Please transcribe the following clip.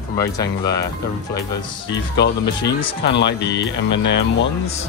Promoting their different flavors. You've got the machines, kind of like the M&M ones.